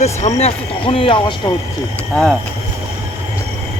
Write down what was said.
সামনে আসছে তখনই ওই আওয়াজটা হচ্ছে। হ্যাঁ।